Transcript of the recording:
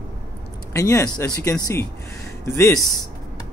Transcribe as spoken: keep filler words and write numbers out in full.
And yes, as you can see, this